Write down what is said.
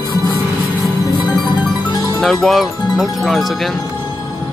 No wild multipliers again.